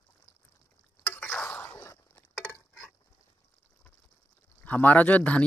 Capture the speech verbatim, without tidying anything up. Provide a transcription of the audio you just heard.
हमारा जो है धनिया।